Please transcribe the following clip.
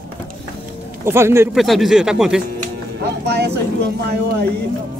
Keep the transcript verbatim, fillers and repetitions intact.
Ô fazendeiro, o preço das bezerras, tá quanto, hein? Rapaz, essas duas maiores aí.